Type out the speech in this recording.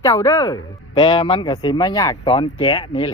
เจ้าเด้อ แต่มันก็สิมายากตอนแกะนี่